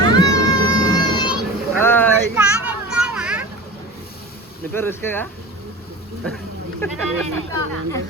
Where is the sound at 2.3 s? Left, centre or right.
Centre.